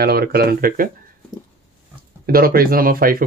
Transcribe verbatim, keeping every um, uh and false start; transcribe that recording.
மேலே ஒரு கலர் இருக்குது. இதோட ப்ரைஸ் நம்ம ஃபைவ்.